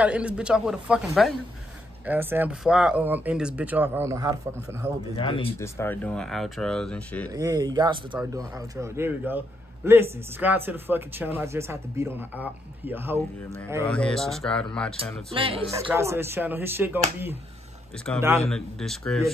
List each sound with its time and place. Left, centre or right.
0.0 s speech: centre
5.1 s speech: centre
7.3 s speech: centre
15.3 s speech: centre
18.5 s speech: centre